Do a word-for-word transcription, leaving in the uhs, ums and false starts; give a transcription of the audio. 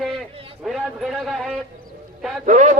विराज गडग आहेत. सर्व.